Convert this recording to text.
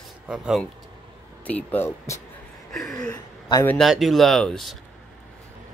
Home Depot. I would not do Lowe's.